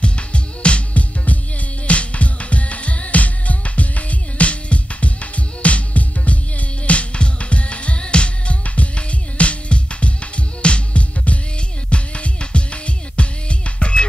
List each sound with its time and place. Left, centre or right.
0.0 s music: left